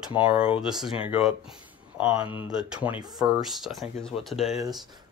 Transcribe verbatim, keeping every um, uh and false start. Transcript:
Tomorrow, this is gonna go up on the twenty-first, I think is what today is.